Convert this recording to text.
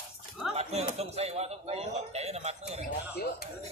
มัดมือต้องใส่ว่าต้องใส่ขอบใจนะมัดมือนะ เยอะ